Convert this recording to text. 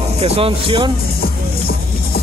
Que son Sion.